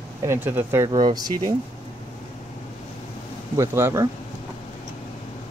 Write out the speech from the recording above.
And into the third row of seating with lever.